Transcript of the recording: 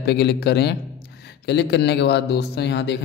पे क्लिक करें। क्लिक करने के बाद दोस्तों यहाँ देखें।